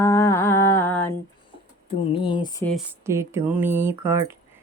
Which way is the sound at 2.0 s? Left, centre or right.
Centre.